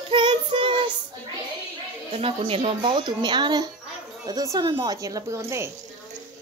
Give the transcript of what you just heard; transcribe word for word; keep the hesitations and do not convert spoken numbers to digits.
Princess. Tôi nói cũng nhiệt luôn bố tụi mẹ nè. Tôi sao nó mò chỉ là bữa đây.